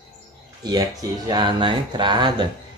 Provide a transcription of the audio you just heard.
E aqui já na entrada.